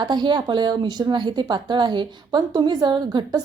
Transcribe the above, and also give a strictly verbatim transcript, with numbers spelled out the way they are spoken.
आता हे आपलं मिश्रण आहे ते पातळ आहे, पण तुम्ही जर घट्ट.